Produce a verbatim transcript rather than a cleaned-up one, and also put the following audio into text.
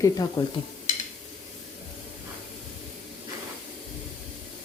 ಹಿಟ್ಟು ಹಾಕ್ಕೊಳ್ತೀನಿ.